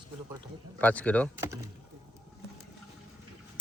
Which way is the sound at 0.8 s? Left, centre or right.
Centre.